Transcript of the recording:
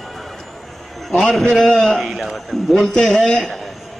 और फिर बोलते हैं।